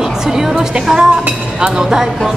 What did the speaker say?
すりおろしてから大根。